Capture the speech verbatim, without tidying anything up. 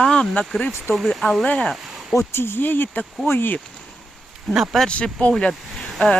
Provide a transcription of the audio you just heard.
Накрив столи, але отієї такої, на перший погляд, е,